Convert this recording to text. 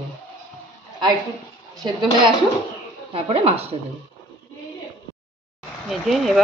আর একটু সেদ্ধ হয়ে আসুক, তারপরে মাছটা দেবো। এই যে এবার।